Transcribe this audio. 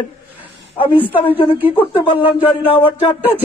আমি ইসলামের জন্য কি করতে পারলাম জানি না। আমার চারটা।